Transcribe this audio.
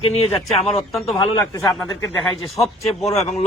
নিয়ে যাচ্ছে। আমার অত্যন্ত ভালো লাগতেছে আপনাদেরকে দেখাই যে সবচেয়ে বড় এবং।